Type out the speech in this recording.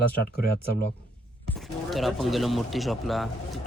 Start करूया आजचा blog. तर आपण गेलो मूर्ती शॉपला.